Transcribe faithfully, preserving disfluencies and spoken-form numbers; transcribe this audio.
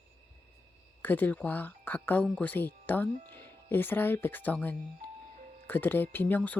그들과 가까운 곳에 있던 이스라엘 백성은 그들의 비명